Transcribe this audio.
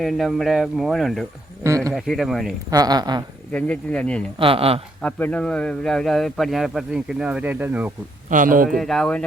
നമ്മുടെ മോനുണ്ട്, ശശിയുടെ മോനെ, രഞ്ജിത്തിന്റെ അനിയന്. ആ പെണ്ണ് പടിഞ്ഞാറപ്പുറത്ത് നിൽക്കുന്ന അവരെല്ലാം നോക്കും. നോക്കും. രാഘവന്റെ.